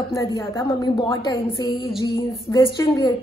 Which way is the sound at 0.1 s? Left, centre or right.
Centre.